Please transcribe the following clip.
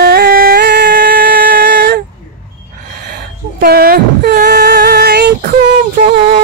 Pai khubor.